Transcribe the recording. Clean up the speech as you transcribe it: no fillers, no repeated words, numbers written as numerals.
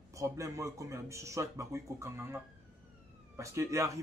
Problème moko ekomela biso, soit bakoki kokanga nga parce que earrive.